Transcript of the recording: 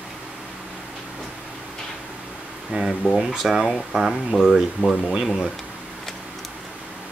2, 4, 6, 8, 10, 10 mũi nha mọi người.